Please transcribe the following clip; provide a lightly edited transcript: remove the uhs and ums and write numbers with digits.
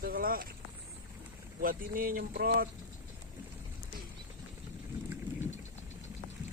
Kalau buat ini nyemprot.